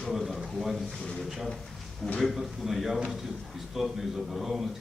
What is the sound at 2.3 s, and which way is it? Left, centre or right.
A man's voice, centre.